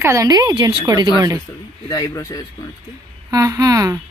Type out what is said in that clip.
కాదండి, జెంట్స్ కూడా. ఇదిగోండి. ఇది ఐబ్రోస్ వేసుకోవడానికి. ఆహా.